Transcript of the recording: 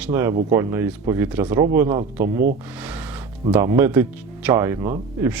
Буквально із повітря зроблена, тому да, мети China. І